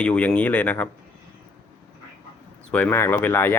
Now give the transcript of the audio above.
อยู่อย่างนี้เลยนะครับ สวยมากแล้วเวลาย่